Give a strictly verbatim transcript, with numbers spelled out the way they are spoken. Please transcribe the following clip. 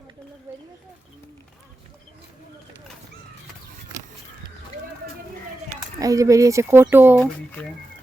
এই যে বেরিয়েছে কোটো।